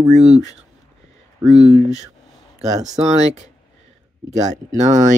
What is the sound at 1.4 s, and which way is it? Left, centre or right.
Speech, centre.